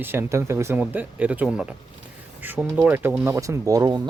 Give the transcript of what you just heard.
শ্যান্টেন ফেব্রিক্সের মধ্যে। এটা হচ্ছে ওড়নাটা, সুন্দর একটা ওড়না পাচ্ছেন, বড় ওড়না।